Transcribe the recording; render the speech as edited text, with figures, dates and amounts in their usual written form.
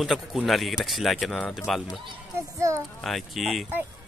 Πού είναι τα κουκουνάρια και τα ξυλάκια να την βάλουμε; Εδώ. Α, εκεί.